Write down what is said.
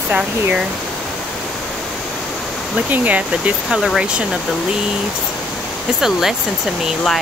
Out here, looking at the discoloration of the leaves, it's a lesson to me.